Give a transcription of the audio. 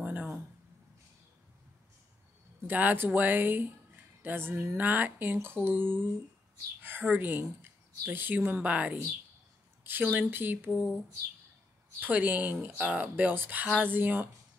On. God's way does not include hurting the human body, killing people, putting Bell's palsy on.